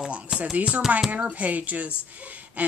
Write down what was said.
Along. So these are my inner pages, and